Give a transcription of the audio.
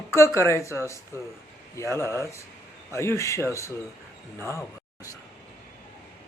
करायचं असतं. यालाच आयुष्य असं नाव असतं.